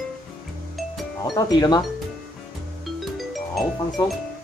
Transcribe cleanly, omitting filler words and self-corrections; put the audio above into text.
好，到底了吗？好，放松。